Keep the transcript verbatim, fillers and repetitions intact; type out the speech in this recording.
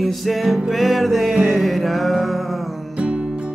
Se perderán.